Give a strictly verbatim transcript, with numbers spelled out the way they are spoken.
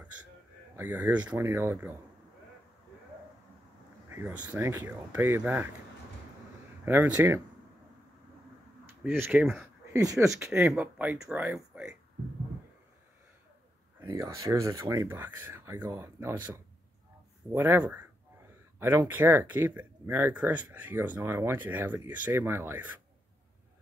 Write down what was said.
I go, here's a twenty dollar bill. He goes, thank you. I'll pay you back. And I haven't seen him. He just came, he just came up my driveway. And he goes, here's a twenty bucks. I go, no, it's a, whatever. I don't care. Keep it. Merry Christmas. He goes, no, I want you to have it. You saved my life.